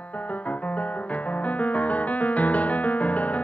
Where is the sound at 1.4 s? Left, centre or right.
Left.